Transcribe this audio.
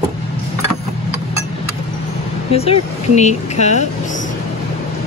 These are neat cups.